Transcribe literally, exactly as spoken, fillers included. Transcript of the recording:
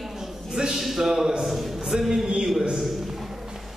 Засчиталось, заменилось.